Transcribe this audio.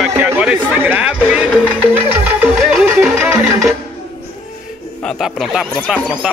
Aqui agora esse grave. Ah, tá pronto, tá pronto, tá pronto, tá.